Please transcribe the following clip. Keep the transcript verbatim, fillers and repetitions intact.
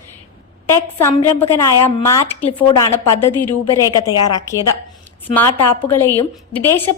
Tech സംരംഭകനായ മാറ്റ് ക്ലിഫോർഡാണ് പദ്ധതി രൂപരേഖ തയ്യാറാക്കിയത്. സ്മാർട്ട് ആപ്പുകളെയും വിദേശ.